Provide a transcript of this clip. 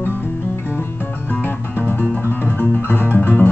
(no speech)